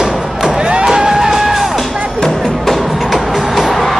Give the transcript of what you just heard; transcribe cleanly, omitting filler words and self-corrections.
Yeah!